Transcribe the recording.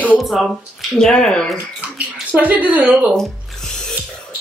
Water. Yeah. Especially this noodle.